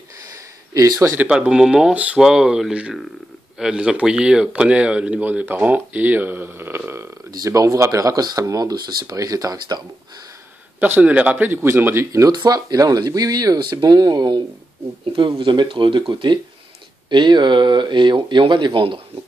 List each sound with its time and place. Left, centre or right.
0.2 s a sound: right
1.3 s speech: centre; by 6.8 s right
7.2 s speech: right
10.8 s speech: centre; by 12.3 s right
12.3 s speech: right
15.1 s speech: right